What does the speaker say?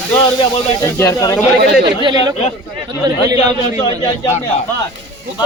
10 રૂપિયા બોલ ભાઈ. તમારી કેટલી હતી? 11, 111 ને 12.